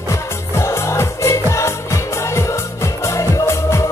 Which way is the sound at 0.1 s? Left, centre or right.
Left.